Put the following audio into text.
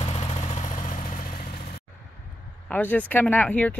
I was just coming out here to